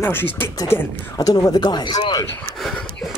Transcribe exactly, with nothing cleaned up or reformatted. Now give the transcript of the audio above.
Now she's dipped again. I don't know where the guy is.